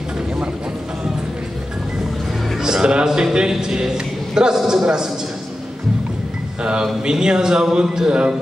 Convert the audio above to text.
Здравствуйте. Здравствуйте, здравствуйте. Меня зовут.